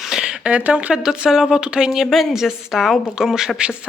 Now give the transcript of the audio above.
Ten kwiat docelowo tutaj nie będzie stał, bo go muszę przesadzić.